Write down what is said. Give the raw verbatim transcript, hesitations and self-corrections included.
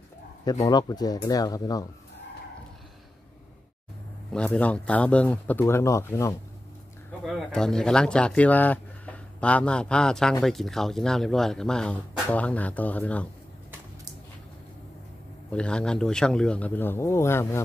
เฮ็ดหมองล็อกกุญแจก็แล้วครับพี่น้อง มาพี่น้องตามมาเบิ้งประตูข้างนอกครับพี่น้อง ตอนนี้ก็หลังจากที่ว่า ปามาผ้าช่างไปกินข้าวกินน้ำเรียบร้อยแล้วก็มาเอาต่อข้างหน้าต่อครับพี่น้อง บริหารงานโดยช่างเรืองครับพี่น้องโอ้งามงาม